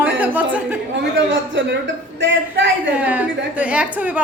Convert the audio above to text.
অমিতাভ বচ্চন। অমিতাভ বচ্চনের ওটা প্রায় দেয় যখনই দেখে। তো এক ছবি।